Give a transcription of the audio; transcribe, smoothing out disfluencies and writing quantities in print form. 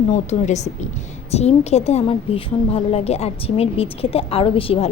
নতুন রেসিপি। ছিম খেতে আমার ভীষণ ভালো লাগে আর ছিমের বীজ খেতে আরও বেশি ভালো।